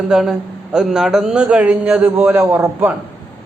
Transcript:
എന്താണ്? അത് നടന്നു കഴിഞ്ഞതുപോലെ ഉറപ്പാണ്.